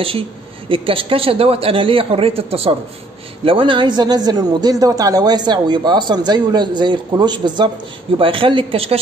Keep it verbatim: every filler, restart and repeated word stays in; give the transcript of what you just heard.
ماشي. الكشكشه دوت أنا ليا حرية التصرف. لو أنا عايز انزل الموديل دوت على واسع ويبقى أصلا زيه زي الكلوش بالظبط، يبقى يخلي الكشكشه.